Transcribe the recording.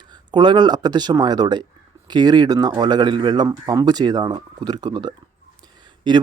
കുളങ്ങൾ അപ്രത്യക്ഷമായതോടെ കീറിയിടുന്ന ഓലകളിൽ വെള്ളം പമ്പ് ചെയ്താണ് കുതിർക്കുന്നത്.